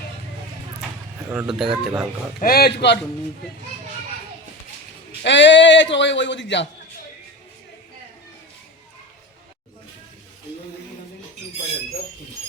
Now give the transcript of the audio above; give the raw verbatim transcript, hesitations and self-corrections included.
এখন একটু দেখাচ্ছে হালকা। এই চুপ কর। এই এই, এই, এই, ওই ওই ওদিক যা।